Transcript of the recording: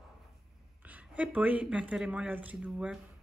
E poi metteremo gli altri due.